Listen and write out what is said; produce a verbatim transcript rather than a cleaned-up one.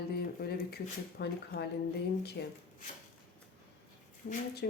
Öyle bir kötü panik halindeyim ki. Niye? Çünkü